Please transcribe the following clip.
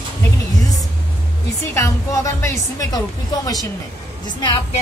लेकिन इसी काम को अगर मैं इसमें करूँ पिको मशीन में, जिसमें आप